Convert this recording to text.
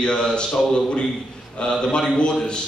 Stole the Muddy Waters.